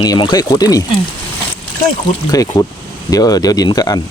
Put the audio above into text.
นี่มันเคยขุดเด้นี่ เคยขุด เคยขุด เดี๋ยวดินมันก็อั้น